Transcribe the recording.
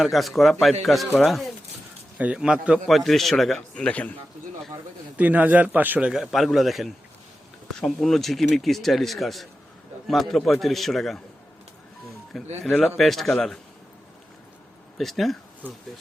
কাজ করা, পাইপ কাজ করা, এই যে মাত্র 3500 টাকা। দেখেন, 3500 টাকা। পারগুলো দেখেন, সম্পূর্ণ ঝিকিমিকি স্টাইলিশ কাজ, মাত্র 3500 টাকা। এটা হলো paste colour, paste না?